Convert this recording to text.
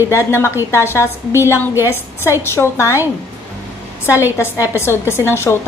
Na makita siya bilang guest sa It's Showtime. Sa latest episode kasi ng Showtime,